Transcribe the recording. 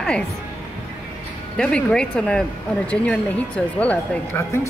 Nice. They'll be great on a genuine mojito as well, I think. I think